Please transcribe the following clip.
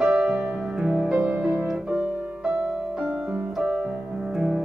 (no speech)